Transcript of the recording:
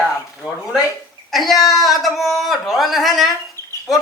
રોડવું નહીં. અહીંયા આ તો મો ઢોળો છે ને.